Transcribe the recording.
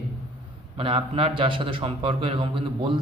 মানে আপনার যার সাথে সম্পর্ক এরকম কিন্তু।